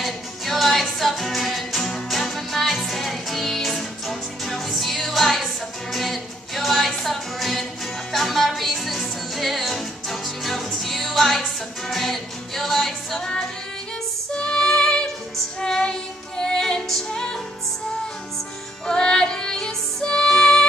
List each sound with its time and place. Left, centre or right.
0.0 s music: centre
14.3 s music: centre
18.9 s music: centre